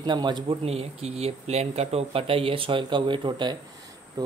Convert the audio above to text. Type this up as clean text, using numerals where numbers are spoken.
इतना मजबूत नहीं है कि ये प्लेन का तो पता ही है सॉइल का वेट होता है। तो।